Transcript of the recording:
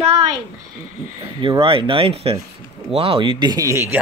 9. You're right, 9 cents. Wow, you did. You